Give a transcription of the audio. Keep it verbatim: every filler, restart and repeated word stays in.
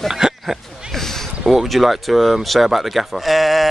What would you like to um, say about the gaffer? Uh,